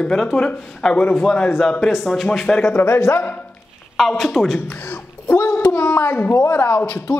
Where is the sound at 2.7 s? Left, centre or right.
Left.